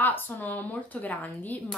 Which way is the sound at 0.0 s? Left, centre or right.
Left.